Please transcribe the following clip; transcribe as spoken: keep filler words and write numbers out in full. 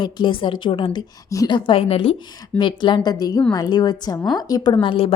మెట్లేసారు చూడండి. ఇలా ఫైనలీ మెట్లంట దిగి మళ్ళీ వచ్చాము. ఇప్పుడు మళ్ళీ.